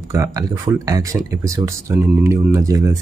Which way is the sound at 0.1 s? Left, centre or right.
Centre.